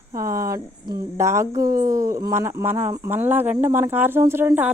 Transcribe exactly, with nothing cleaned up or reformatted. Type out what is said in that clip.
Dog మన మన మనలాగంటే మనకు ఆరు సంవత్సరాలు అంటే ఆరు.